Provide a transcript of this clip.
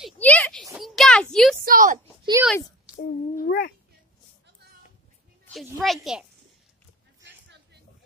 You guys, you saw him. He was right there.